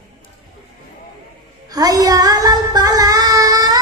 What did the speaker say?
Hayya 'alal falah.